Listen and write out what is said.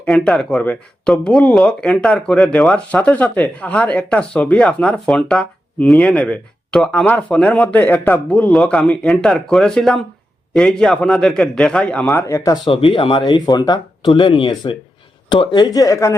Enter করবে। তো ভুল লক এন্টার করে দেওয়ার সাথে সাথে তাহার একটা ছবি আপনার ফোনটা নিয়ে নেবে। তো আমার ফোনের মধ্যে একটা ভুল লক আমি এন্টার করেছিলাম, এই যে আপনাদেরকে দেখাই, আমার একটা ছবি আমার এই ফোনটা তুলে নিয়েছে। তো এই যে এখানে।